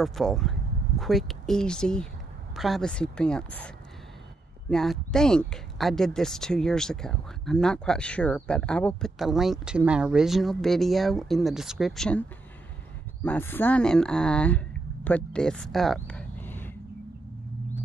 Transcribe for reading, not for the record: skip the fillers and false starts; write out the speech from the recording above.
Wonderful, quick, easy privacy fence. Now, I think I did this 2 years ago. I'm not quite sure, but I will put the link to my original video in the description. My son and I put this up.